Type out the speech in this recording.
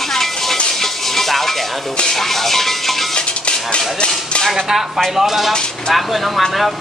สาวแกะนะดูครับ แล้วเนี่ยตั้งกระทะไฟร้อนแล้วครับ ตามด้วยน้ำมันนะครับ